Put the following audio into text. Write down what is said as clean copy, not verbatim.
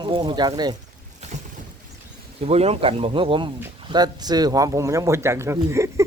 บ่รู้จักเด้ สิบ่อยู่นำกันบ่เฮ้อผมถ้าซื้อหอมผมยังบ่รู้จักอยู่